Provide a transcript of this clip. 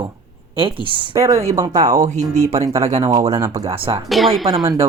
X. Pero yung ibang tao, hindi pa rin talaga nawawala ng pag-asa. Buhay pa naman daw.